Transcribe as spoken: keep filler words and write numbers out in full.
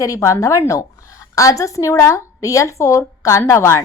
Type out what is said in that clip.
बांधवांनो, आजच निवडा रिअल फोर कांदा वाण.